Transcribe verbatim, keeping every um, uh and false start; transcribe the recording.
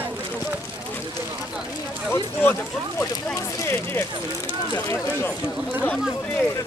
Подходим, подходим, быстрее, Гека.